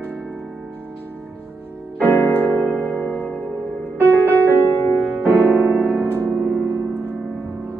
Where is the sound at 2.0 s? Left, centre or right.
Left.